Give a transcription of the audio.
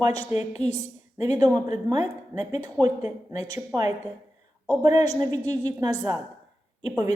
Бачите якийсь невідомий предмет, не підходьте, не чіпайте. Обережно відійдіть назад і повідомте.